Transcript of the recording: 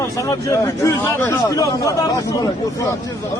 Sana bir şey 260 kilo bu kadar mı?